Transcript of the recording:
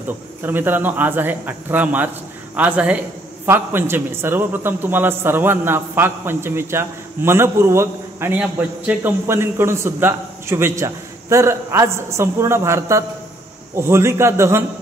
तर मित्रांनो, आज आहे 18 मार्च, आज आहे फाग पंचमी. सर्वप्रथम तुम्हाला सर्वांना फाग पंचमीच्या मनपूर्वक आणि या बच्चे कंपनीकडून सुद्धा शुभेच्छा. तर आज संपूर्ण भारतात होलिका दहन.